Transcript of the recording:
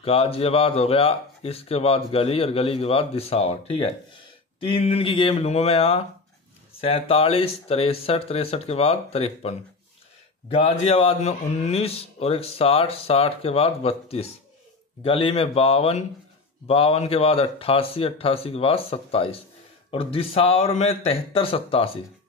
गाजियाबाद हो गया, इसके बाद गली और गली के बाद दिसावर। ठीक है, 3 दिन की गेम लूंगा मैं यहाँ। 47 63 63 के बाद 53। गाजियाबाद में 19 और एक 60, 60 के बाद 32। गली में 52, 52 के बाद 88, 88 के बाद 27 और दिसावर में 73 87।